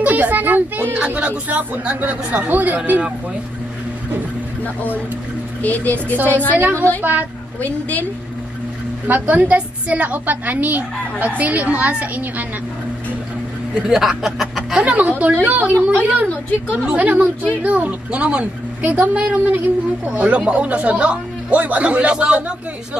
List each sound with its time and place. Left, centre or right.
0.0 s speech: right
0.9 s a woman's voice: centre
5.6 s a woman's voice: left
7.0 s a woman's voice: right
9.0 s a woman's voice: right
13.8 s speech: centre
14.8 s a woman's voice: right